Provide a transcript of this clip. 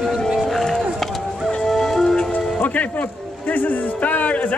Okay, folks, this is as far as